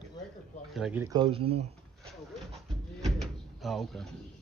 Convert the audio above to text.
Did I get it closed enough? Oh, okay.